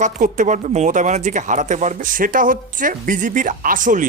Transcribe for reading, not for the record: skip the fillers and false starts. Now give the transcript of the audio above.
করতে পারবে, মমতা ব্যানার্জিকে হারাতে পারবে, সেটা হচ্ছে বিজেপির আসল।